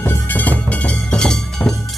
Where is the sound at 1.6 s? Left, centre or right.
Left.